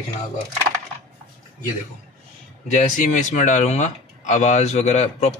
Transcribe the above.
देखना अब आप, ये देखो जैसे ही मैं इसमें डालूंगा आवाज़ वगैरह प्रॉपर।